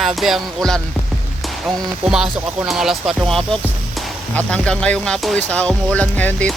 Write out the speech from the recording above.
Grabe ang ulan. Nung pumasok ako ng alas 4 mga folks. At hanggang ngayon nga po, isa umuulan ngayon dito.